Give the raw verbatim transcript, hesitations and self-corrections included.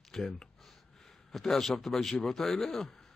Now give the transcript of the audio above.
כן. אתה ישבת בישיבות האלה?